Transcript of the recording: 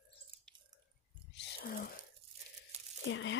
So, yeah, I